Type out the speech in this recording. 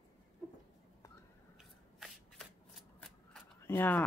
Yeah,